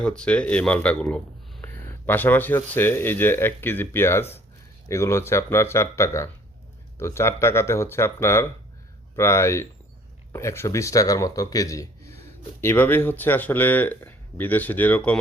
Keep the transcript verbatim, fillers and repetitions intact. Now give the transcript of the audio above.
হচ্ছে এই মালটাগুলো। পাশাপাশি হচ্ছে এই যে এক কেজি পেঁয়াজ, এগুলো হচ্ছে আপনার চার টাকা। তো চার টাকাতে হচ্ছে আপনার প্রায় একশো বিশ টাকার মতো কেজি। তো এভাবেই হচ্ছে আসলে বিদেশে যেরকম।